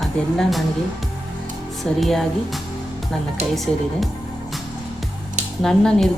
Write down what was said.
ಅದೆಲ್ಲ ನನಗೆ ಸರಿಯಾಗಿ ನನ್ನ ಕೈ ಸೇರಿದೆ. ನನ್ನ.